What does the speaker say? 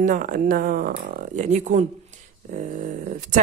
ان يعني يكون في.